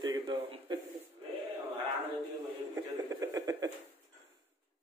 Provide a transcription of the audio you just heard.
एकदम।